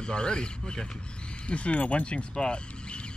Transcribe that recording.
Already. Look at you. This is a wenching spot.